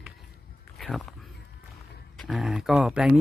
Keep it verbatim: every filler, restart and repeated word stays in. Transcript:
ครับ อ่าก็แปลงนี้